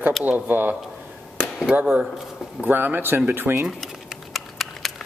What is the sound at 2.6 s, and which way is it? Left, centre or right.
A man's voice, right.